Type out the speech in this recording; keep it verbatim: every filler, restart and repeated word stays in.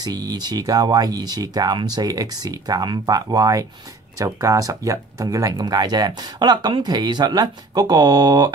二次加 y 二次減四 x 減八 y 就加十一等於零咁解啫。好啦，咁其實咧嗰個。